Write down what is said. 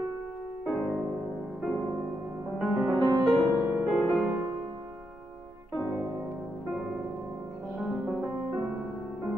(no speech)